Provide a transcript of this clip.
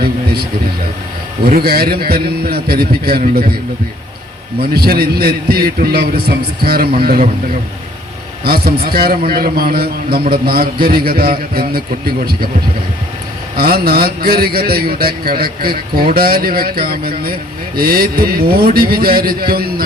ഉദ്ദേശിക്കുന്നില്ല. ഒരു കാര്യം തന്നെ ധരിപ്പിക്കാനുള്ളത്, മനുഷ്യൻ ഇന്ന് എത്തിയിട്ടുള്ള ഒരു സംസ്കാര മണ്ഡലമുണ്ട്. ആ സംസ്കാര മണ്ഡലമാണ് നമ്മുടെ നാഗരികത എന്ന് കൊട്ടിഘോഷിക്കപ്പെട്ടത്. ആ നാഗരികതയുടെ കടക്ക് കോടാലി വെക്കാമെന്ന് ഏത് മോഡി വിചാരിച്ചും.